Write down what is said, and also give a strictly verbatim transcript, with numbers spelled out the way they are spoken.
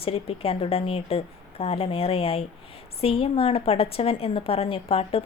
പ്രചരിപ്പിക്കാൻ തുടങ്ങിയിട്ട് കാലമേറെയായി. സി എമ്മാണ് പടച്ചവൻ എന്ന് പറഞ്ഞ് പാട്ടു.